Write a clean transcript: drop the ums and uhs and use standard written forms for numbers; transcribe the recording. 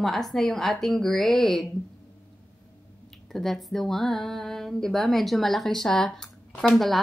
Tumaas na yung ating grade. So, that's the one. Diba? Medyo malaki siya from the last.